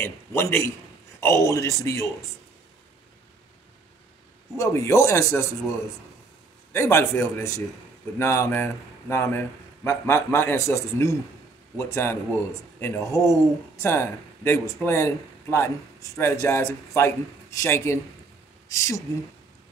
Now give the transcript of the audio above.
And one day, all of this will be yours. Whoever your ancestors was, they might have fell for that shit. But nah, man. Nah, man. My ancestors knew what time it was. And the whole time they was planning, plotting, strategizing, fighting, shanking, shooting.